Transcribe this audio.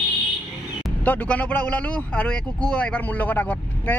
তো দোকানৰ পৰা ওলালোঁ আৰু এই কুকু এইবাৰ মোৰ লগত আগত।